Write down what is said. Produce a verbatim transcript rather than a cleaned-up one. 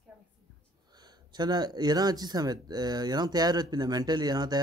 छना यरां ची समेत यरां तैयार रत पिना मेंटली यरां।